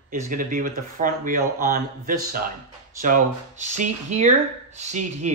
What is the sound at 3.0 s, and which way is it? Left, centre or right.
Speech, right.